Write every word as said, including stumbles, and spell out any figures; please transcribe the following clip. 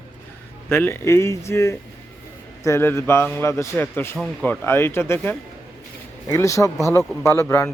তাহলে এই যে তেলের বাংলাদেশে এত সংকট, আর এইটা দেখেন, এগুলি সব ভালো ভালো ব্র্যান্ড।